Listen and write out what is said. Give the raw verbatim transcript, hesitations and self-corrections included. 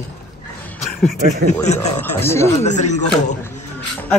Oh ya, hasil. Ringo.